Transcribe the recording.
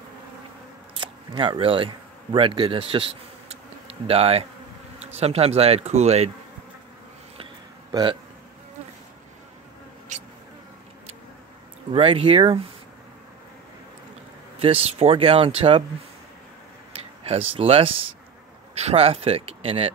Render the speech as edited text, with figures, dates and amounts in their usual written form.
Not really. Red goodness, just dye. Sometimes I add Kool-Aid. But right here, this 4-gallon tub has less traffic in it.